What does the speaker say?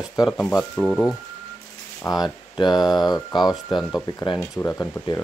Tester tempat peluru, ada kaos dan topi keren Juragan Bedil.